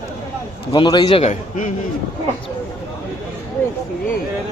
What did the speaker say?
গন্ধটা এই জায়গায়।